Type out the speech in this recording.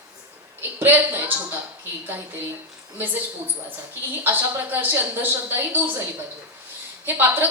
एक प्रयत्न आहे छोटा की काहीतरी मेसेज पोचवायचा की ही अशा प्रकारची अंधश्रद्धाही दूर झाली पाहिजे. हे पात्र.